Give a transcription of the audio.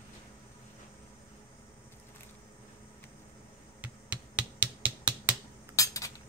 (no speech)